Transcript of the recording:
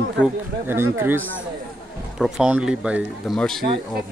Improved and increased profoundly by the mercy of